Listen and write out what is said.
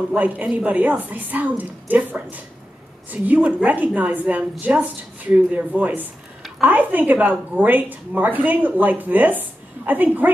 Like anybody else. They sound different. So you would recognize them just through their voice. I think about great marketing like this. I think great